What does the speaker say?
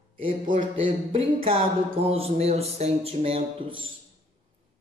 E por ter brincado com os meus sentimentos.